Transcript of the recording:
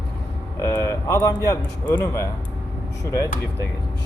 Adam gelmiş önüme, şuraya drifte geçmiş.